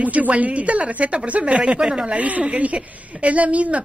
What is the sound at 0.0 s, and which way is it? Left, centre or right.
A woman's voice, right.